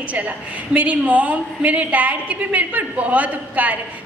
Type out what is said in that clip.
चला। मेरी मॉम, मेरे डैड के भी मेरे पर बहुत उपकार है।